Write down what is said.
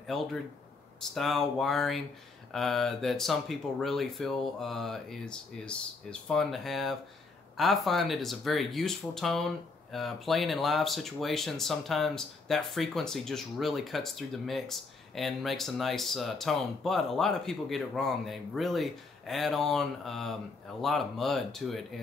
Eldred style wiring that some people really feel is fun to have. I find it is a very useful tone. Playing in live situations, sometimes that frequency just really cuts through the mix and makes a nice tone. But a lot of people get it wrong. They really add on a lot of mud to it.